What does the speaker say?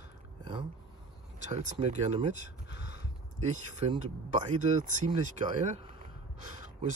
Ja, teilt's mir gerne mit. Ich finde beide ziemlich geil. Muss ich